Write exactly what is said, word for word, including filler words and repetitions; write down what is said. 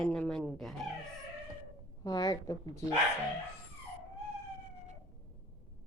Naman, guys. Heart of Jesus.